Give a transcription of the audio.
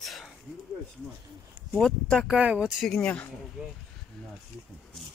Вот такая вот фигня.